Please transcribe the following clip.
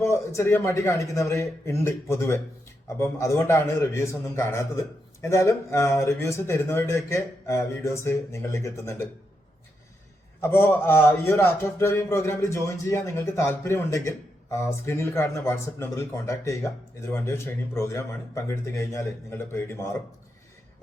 ചെറിയ മടി കാണിക്കുന്നവർ ഉണ്ട് പൊതുവെ. അപ്പം അതുകൊണ്ടാണ് റിവ്യൂസ് ഒന്നും കാണാത്തത്. എന്തായാലും റിവ്യൂസ് തരുന്നവരുടെയൊക്കെ വീഡിയോസ് നിങ്ങളിലേക്ക് എത്തുന്നുണ്ട്. അപ്പോൾ ഈ ഒരു art of driving പ്രോഗ്രാമിൽ ജോയിൻ ചെയ്യാൻ നിങ്ങൾക്ക് താല്പര്യമുണ്ടെങ്കിൽ സ്ക്രീനിൽ കാണുന്ന വാട്സപ്പ് നമ്പറിൽ കോൺടാക്ട് ചെയ്യുക. ഇതൊരു 1 ഡേ ട്രെയിനിങ് പ്രോഗ്രാമാണ്. പങ്കെടുത്തു കഴിഞ്ഞാൽ നിങ്ങളുടെ പേടി മാറും.